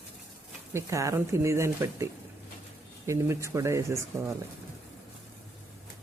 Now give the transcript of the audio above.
మీ కారం తినేదాన్ని బట్టి ఎండుమిర్చి కూడా వేసేసుకోవాలి.